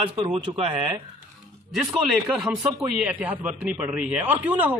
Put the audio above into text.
पर हो चुका है, जिसको लेकर हम सबको ये एहतियात बरतनी पड़ रही है। और क्यों ना हो।